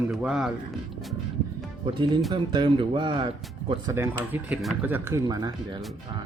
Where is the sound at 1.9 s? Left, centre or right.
Centre.